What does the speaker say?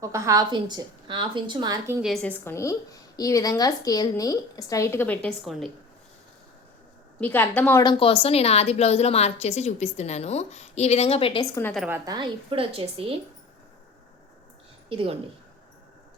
ఒక half inch marking చేసేసుకొని ఈ విధంగా స్కేల్ని స్ట్రైట్గా పెట్టేసుకోండి. మీకు అర్థం అవడం కోసం నేను ఆది బ్లౌజ్లో మార్క్ చేసి చూపిస్తున్నాను. ఈ విధంగా పెట్టేసుకున్న తర్వాత ఇప్పుడు వచ్చేసి ఇదిగోండి.